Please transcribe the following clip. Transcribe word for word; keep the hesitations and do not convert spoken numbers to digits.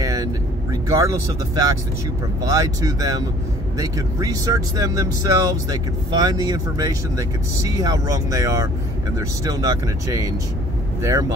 And regardless of the facts that you provide to them, they could research them themselves, they could find the information, they could see how wrong they are, and they're still not gonna change their mind.